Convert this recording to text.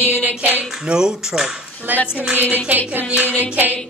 Communicate. No trouble. Let's communicate, communicate.